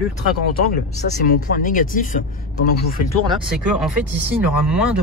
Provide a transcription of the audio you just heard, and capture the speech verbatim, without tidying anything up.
L'ultra grand angle, ça c'est mon point négatif pendant que je vous fais le tour là, c'est que en fait ici il aura moins de